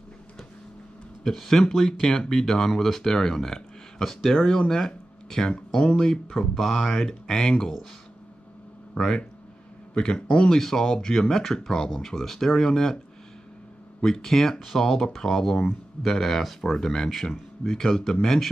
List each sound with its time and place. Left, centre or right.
1.2 s speech: centre
8.9 s a man's voice: centre
10.5 s speech: centre
14.0 s speech: centre